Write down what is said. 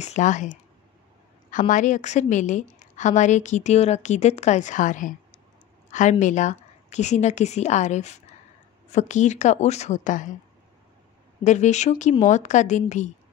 इसलाह है। हमारे अक्सर मेले हमारे अकीदे और अकीदत का इजहार हैं। हर मेला किसी न किसी आरिफ फ़कीर का उर्स होता है। दरवेशों की मौत का दिन भी।